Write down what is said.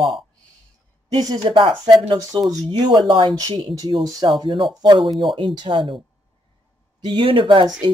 This is about Seven of Swords. You are lying, cheating to yourself. You're not following your internal. The universe